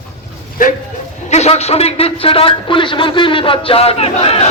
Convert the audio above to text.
কৃষক শ্রমিক দিচ্ছে ডাক, পুলিশ মন্ত্রী নিপাত যাক।